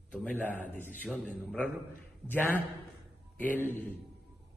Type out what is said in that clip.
Tomé la decisión de nombrarlo. Ya él.